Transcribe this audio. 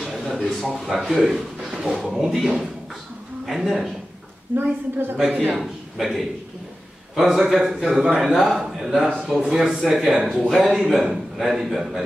عندنا des centres d'accueil, comme on dit en France. ما عندناش. No hay centros de ما كاينش، ما كاينش. فرنسا كتهضر على توفير السكن، وغالبا غالبا.